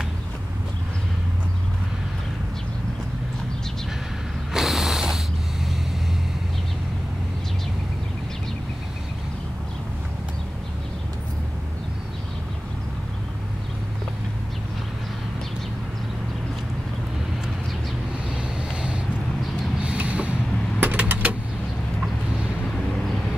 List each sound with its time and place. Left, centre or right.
4.6 s mechanisms: centre
18.3 s boat: centre
20.8 s vehicle: right